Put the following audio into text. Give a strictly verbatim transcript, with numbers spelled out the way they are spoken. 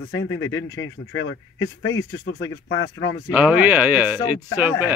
The same thing they didn't change from the trailer. His face just looks like it's plastered on the C G I. Oh, yeah, yeah. It's so It's so bad.